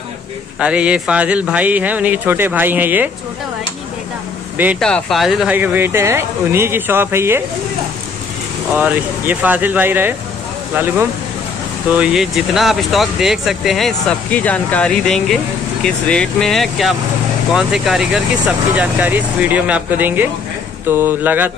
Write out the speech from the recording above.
अरे ये फाजिल भाई हैं, उन्हीं के छोटे भाई हैं ये। छोटा भाई नहीं, बेटा। बेटा, फाजिल भाई के बेटे हैं, उन्हीं की शॉप है ये। और ये फाजिल भाई रहे लालूगुम। तो ये जितना आप स्टॉक देख सकते हैं सबकी जानकारी देंगे, किस रेट में है, क्या कौन से कारीगर की, सबकी जानकारी इस वीडियो में आपको देंगे। तो लगा।